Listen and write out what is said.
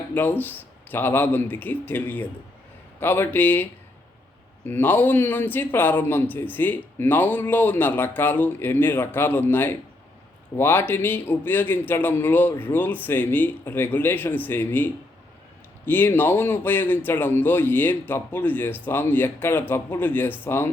Nouns చాలామందికి తెలియదు. కాబట్టి నౌన్ నుంచి ప్రారంభం చేసి నౌన్లో ఉన్న రకాలు ఎన్ని రకాలు ఉన్నాయి, వాటిని ఉపయోగించడంలో రూల్స్ ఏమి, రెగ్యులేషన్స్ ఏమి, ఈ నౌన్ ఉపయోగించడంలో ఏం తప్పులు చేస్తాం, ఎక్కడ తప్పులు చేస్తాం.